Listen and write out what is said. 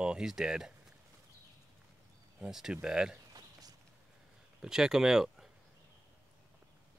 Oh, he's dead. That's too bad. But check him out.